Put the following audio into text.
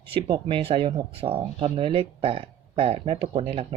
16 เมษายน 62 คำนวณเลข 8 8 ไม่ปรากฏในหลักหน่วย